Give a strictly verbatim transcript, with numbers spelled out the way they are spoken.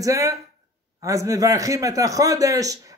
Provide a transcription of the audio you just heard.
זה, אז מברכים את החודש.